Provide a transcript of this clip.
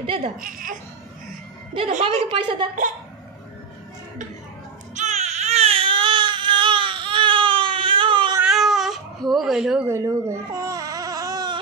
दे दा, दे दा बाबा के पैसा दा। हो गइल, हो गइल, हो गइल।